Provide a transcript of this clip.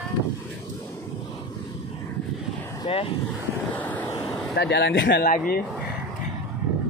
Oke, kita jalan-jalan lagi.